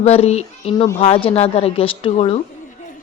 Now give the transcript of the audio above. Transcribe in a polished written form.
ಬರ್ರಿ, ಇನ್ನೂ ಭಾಳ ಜನ ಅದಾರ ಗೆಸ್ಟ್ಗಳು.